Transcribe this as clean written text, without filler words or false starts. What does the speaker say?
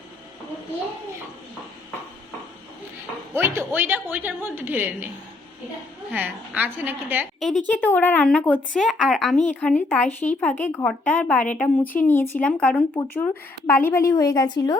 ওই তো, ওই দেখ, ওইটার মধ্যে ঢেলে নে। হ্যাঁ, আছে নাকি দেখ। এদিকে তো ওরা রান্না করছে, আর আমি এখানে তাই সেই ফাঁকে ঘরটা আর বাইরেটা মুছে নিয়েছিলাম, কারণ প্রচুর বালি বালি হয়ে গেছিলো।